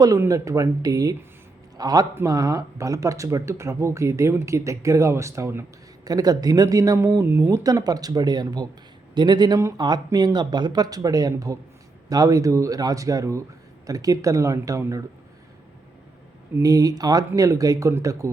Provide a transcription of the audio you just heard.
ఉన్నటువంటి ఆత్మ బలపరచబడుతూ ప్రభువుకి, దేవునికి దగ్గరగా వస్తూ ఉన్నాం. కనుక దినదినము నూతన పరచబడే అనుభవం, దినదినం ఆత్మీయంగా బలపరచబడే అనుభవం. దావీదు రాజుగారు తన కీర్తనలో అంటా ఉన్నాడు, నీ ఆజ్ఞలు గైకొనుటకు.